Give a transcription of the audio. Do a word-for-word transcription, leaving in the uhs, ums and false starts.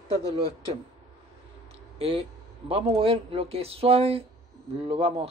De los extremos. Eh, vamos a ver lo que es suave, lo vamos.